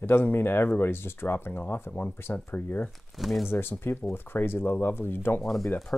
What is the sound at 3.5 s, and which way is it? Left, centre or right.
Speech, left.